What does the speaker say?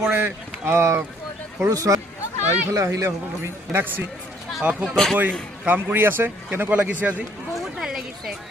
সৰু ছোৱালী, ইফালে আহিলে হ'ব। আমি মীনাক্ষী খুব সুন্দৰকৈ কাম কৰি আছে। কেনেকুৱা লাগিছে আজি? বহুত ভাল লাগিছে।